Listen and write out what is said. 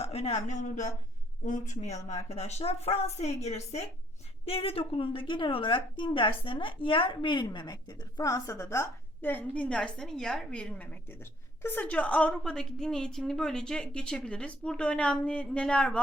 Önemli, onu da unutmayalım arkadaşlar. Fransa'ya gelirsek devlet okulunda genel olarak din derslerine yer verilmemektedir. Fransa'da da din derslerine yer verilmemektedir. Kısaca Avrupa'daki din eğitimini böylece geçebiliriz. Burada önemli neler var?